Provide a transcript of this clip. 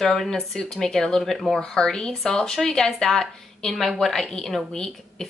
Throw it in a soup to make it a little bit more hearty. So I'll show you guys that in my what I eat in a week. If